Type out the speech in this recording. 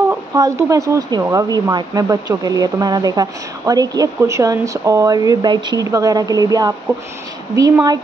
फालतू महसूस नहीं होगा we mart में बच्चों के लिए, तो मैंने देखा। और एक ये कुशन्स और बेडशीट वगैरह के लिए भी आपको we mart.